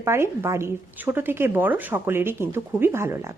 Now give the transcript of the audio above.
পারেন, বাড়ির ছোট থেকে বড় সকলেরই কিন্তু খুবই ভালো লাগবে।